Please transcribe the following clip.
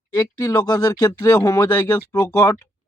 একটি লোকাসের ক্ষেত্রে হোমোজাইগাস প্রকট।